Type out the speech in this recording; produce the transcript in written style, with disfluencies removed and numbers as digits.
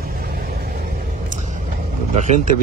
La gente.